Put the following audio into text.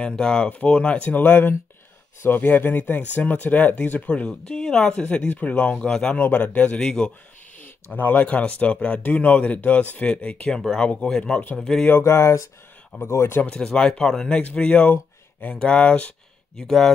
And full 1911. So if you have anything similar to that, these are pretty, you know, I say these pretty long guns. I don't know about a Desert Eagle and all that kind of stuff, but I do know that it does fit a Kimber. I will go ahead and mark this on the video, guys. I'm going to go ahead and jump into this life pod in the next video. And guys, you guys.